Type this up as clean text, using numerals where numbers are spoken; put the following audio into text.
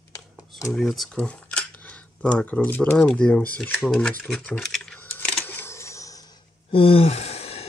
Совєтська. Так, розбираємо, дивимося, що у нас тут.